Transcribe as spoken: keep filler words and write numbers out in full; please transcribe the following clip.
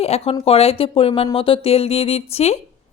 এখন কড়াইতে পরিমাণ মতো তেল দিয়ে দিচ্ছি।